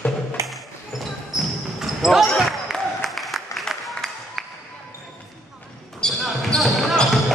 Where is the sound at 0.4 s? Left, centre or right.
Right.